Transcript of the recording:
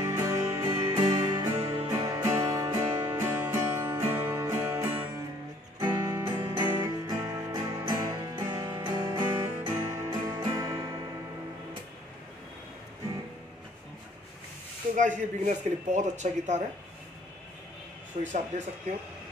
तो गाइस ये बिगिनर्स के लिए बहुत अच्छा गिटार है, सो इसे आप ले सकते हो।